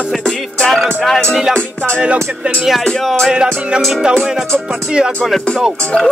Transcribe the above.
Se distrae, no trae ni la mitad de lo que tenía yo. Era dinamita buena compartida con el flow.